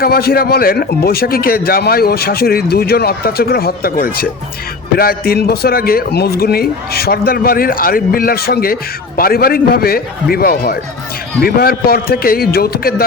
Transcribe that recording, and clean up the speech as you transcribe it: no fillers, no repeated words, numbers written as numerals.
এলাকাবাসীরা বলেন, বৈশাখীকে জামাই ও শাশুড়ি দুজন অত্যাচার করে হত্যা করেছে। প্রায় 3 বছর আগে মুজগুনি সর্দার বাড়ির আরিফ বিল্লার সঙ্গে পারিবারিকভাবে বিবাহ হয়। বিবাহের পর থেকেই যৌতুকের।